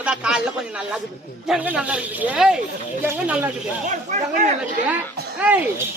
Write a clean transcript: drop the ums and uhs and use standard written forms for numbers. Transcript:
காலைல கொஞ்சம் நல்லா இருக்குது. எங்க நல்லா இருக்குது? ஏய், எங்க நல்லா இருக்குது? எங்க நல்லா இருக்குது? ஏய்.